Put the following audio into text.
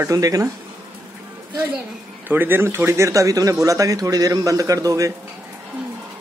Cartoon देखना थोड़ी देर में। थोड़ी देर तो अभी तुमने बोला था कि थोड़ी देर में बंद कर दोगे।